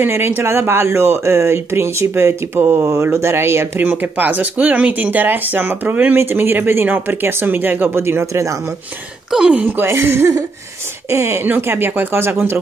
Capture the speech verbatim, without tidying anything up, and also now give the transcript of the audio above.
Cenerentola da ballo, eh, il principe tipo lo darei al primo che passa. Scusami, ti interessa? Ma probabilmente mi direbbe di no perché assomiglia al gobbo di Notre Dame. Comunque, eh, non che abbia qualcosa contro.